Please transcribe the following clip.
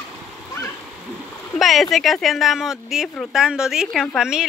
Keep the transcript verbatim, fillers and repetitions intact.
Vaya, ese casi andamos disfrutando disque en familia.